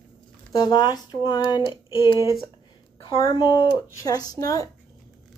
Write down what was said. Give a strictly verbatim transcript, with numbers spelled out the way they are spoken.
The last one is Caramel Chestnut.